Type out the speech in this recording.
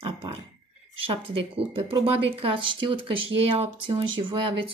Apar. 7 de cupe. Probabil că ați știut că și ei au opțiuni și voi aveți.